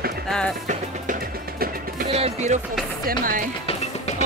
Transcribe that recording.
That. Look at our beautiful semi.